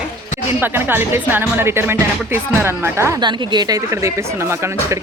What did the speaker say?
దీని పక్కన ఖాళీ ప్లేస్ నాన్న మొన్న రిటైర్మెంట్ అయినప్పుడు తీసుకున్నారనమాట. దానికి గేట్ అయితే ఇక్కడ తెప్పిస్తున్నాం అక్కడ నుంచి ఇక్కడికి.